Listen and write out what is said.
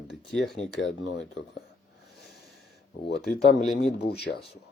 Техніки одної тільки. Вот. І там ліміт був часу.